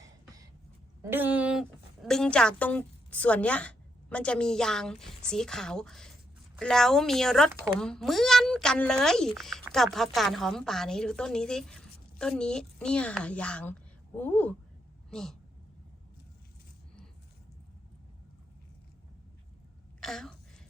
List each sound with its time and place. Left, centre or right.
1.1 s a woman's voice: centre
20.0 s a woman's voice: centre